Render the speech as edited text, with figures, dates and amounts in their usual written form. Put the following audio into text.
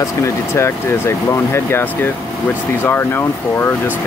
That's going to detect is a blown head gasket, which these are known for. Just